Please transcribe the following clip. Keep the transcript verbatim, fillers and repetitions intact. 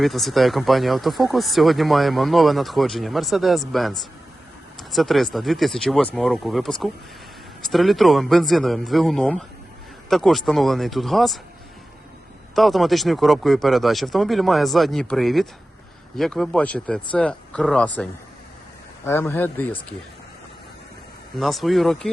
Привіт, вас вітає компанія «Автофокус». Сьогодні маємо нове надходження Mercedes-Benz C триста дві тисячі восьмого року випуску з трилітровим бензиновим двигуном. Також встановлений тут газ та автоматичною коробкою передач. Автомобіль має задній привід. Як ви бачите, це красень. А М Г диски. На свої роки.